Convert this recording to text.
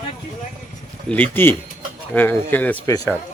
লিটি, হ্যাঁ, এখানে স্পেশাল।